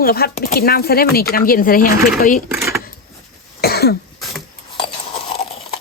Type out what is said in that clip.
ງແລ້ວພັດໄປกินน้ำซะได้ บัดนี้กินน้ำเย็นซะได้ แฮงเผ็ดกว่าอีก.